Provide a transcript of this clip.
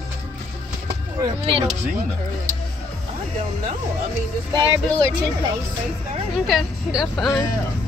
What happened to Regina? I don't know. I mean, just Bear blue or toothpaste. Okay, that's fine. Yeah.